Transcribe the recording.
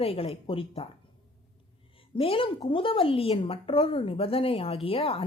முத்திரைகளை பொறித்தார். மேலும் குமுதவல்லியின் மற்றொரு நிபந்தனையாகிய